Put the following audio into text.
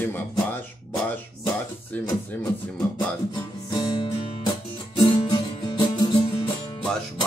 Cima, baixo, baixo, baixo, cima, cima, cima, baixo. Baixo,